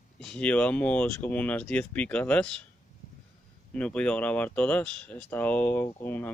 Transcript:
Llevamos como unas 10 picadas. No he podido grabar todas. He estado con una.